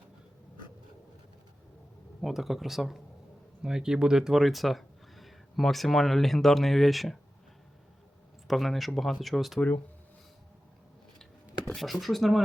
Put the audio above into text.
Ось така краса, на якій буде творитися максимально легендарні вещи. Впевнений, що багато чого створю. А щоб щось нормально.